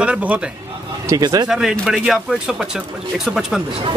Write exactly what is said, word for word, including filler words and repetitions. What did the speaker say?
Colour बहुत है। ठीक है sir. Sir range पड़ेगी आपको एक सौ पचपन एक सौ पचपन रुपये सर।